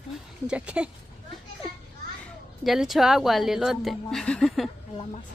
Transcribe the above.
¿Ya qué? Ya le echó agua al elote. A la masa.